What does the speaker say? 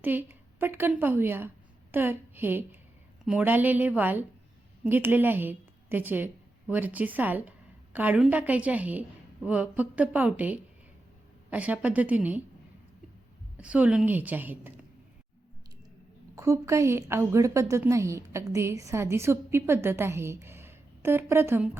ते पटकन पाहूया. तर हे मोडालेले वाल घेतलेले आहेत, त्याचे वरची साल काढून टाकायचे आहे व फक्त पावटे अशा पद्धतीने सोलून घ्यायचे आहेत. खूप काही अवघड पद्धत नाही, अगदी साधी सोपी पद्धत आहे. तर प्रथम